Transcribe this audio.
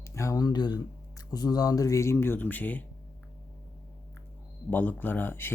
Ha, onu diyordum. Uzun zamandır vereyim diyordum şeyi. Balıklara şey.